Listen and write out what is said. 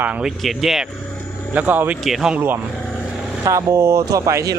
าง wastegate แยก แล้วก็เอา wastegate ห้องรวม คาโบทั่วไปที่